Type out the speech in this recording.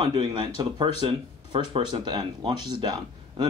On doing that until the first person at the end, launches it down, and then